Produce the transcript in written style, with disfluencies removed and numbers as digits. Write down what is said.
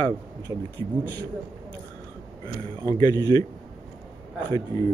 Une sorte de kibbutz, en Galilée, près du